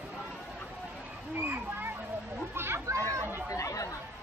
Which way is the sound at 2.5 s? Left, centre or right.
Right.